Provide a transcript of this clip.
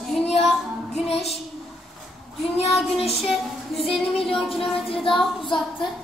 Dünya, Güneş. Dünya Güneş'e 150 milyon kilometre daha uzaktır.